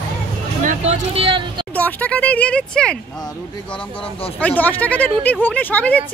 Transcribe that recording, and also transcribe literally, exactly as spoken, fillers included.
না কচুরি আর দশ টাকাতেই দিয়ে দিচ্ছেন? হ্যাঁ, রুটি গরম গরম দশ। ওই দশ টাকাতে রুটি ঘুগনি সবই দিচ্ছেন।